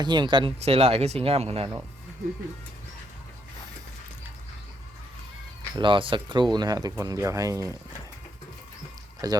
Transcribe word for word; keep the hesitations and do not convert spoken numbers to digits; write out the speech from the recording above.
เฮียงกันเสลายคือสิงามขนาดเนาะ รอสักครู่นะฮะทุกคนเดี๋ยวให้ เขาเจ้า